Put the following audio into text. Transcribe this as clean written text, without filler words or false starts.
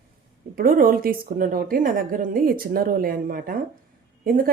ఇప్పుడు రోల్ తీసుకున్నాను ఒకటి, నా దగ్గర ఉంది ఈ చిన్న రోలే అనమాట. ఎందుకంటే